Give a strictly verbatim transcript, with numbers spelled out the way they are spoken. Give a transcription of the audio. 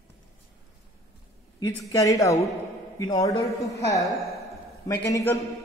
Is carried out in order to have mechanical.